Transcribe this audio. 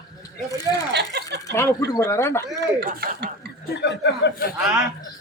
மாமா கூட்டு போறாரா? ஆ.